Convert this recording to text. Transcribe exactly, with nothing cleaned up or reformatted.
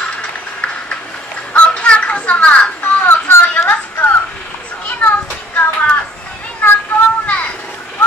お客様、どうぞよろしく。次のスピーカーはセリナ・ゴーメン。